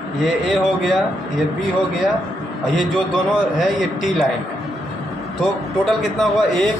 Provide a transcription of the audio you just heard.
ये ए हो गया, ये बी हो गया, और ये जो दोनों है ये टी लाइन है। तो टोटल कितना हुआ, 1।